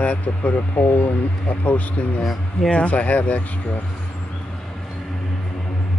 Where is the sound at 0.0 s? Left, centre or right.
Left.